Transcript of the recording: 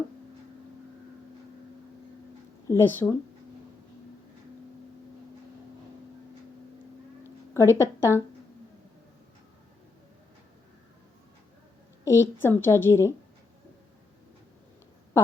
लसूण, कढीपत्ता, 1 चमचा जिरे.